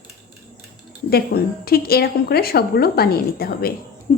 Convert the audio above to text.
দেখুন, ঠিক এরকম করে সবগুলো বানিয়ে নিতে হবে।